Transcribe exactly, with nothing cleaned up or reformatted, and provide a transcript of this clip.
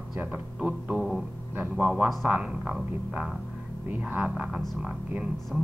Kerja tertutup, dan wawasan kalau kita lihat akan semakin sempit.